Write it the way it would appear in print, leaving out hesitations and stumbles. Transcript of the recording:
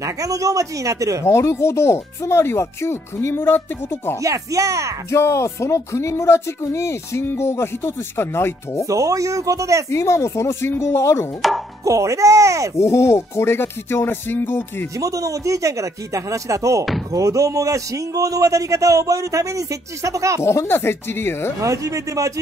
中之条町になってる。なるほど。つまりは旧国村ってことか。 Yes yes。じゃあ、その国村地区に信号が一つしかないと？そういうことです。今もその信号はあるん？これです。おお、これが貴重な信号機。地元のおじいちゃんから聞いた話だと、子供が信号の渡り方を覚えるために設置したとか。どんな設置理由？初めて街